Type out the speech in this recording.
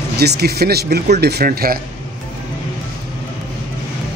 जिसकी फिनिश बिल्कुल डिफरेंट है।